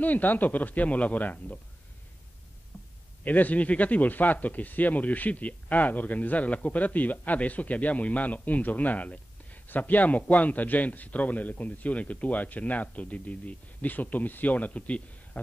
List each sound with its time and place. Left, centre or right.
0.0 s speech: left
2.7 s a sound: centre
3.3 s speech: left